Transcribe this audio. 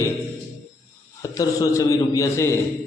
1726 રૂપિયા છે.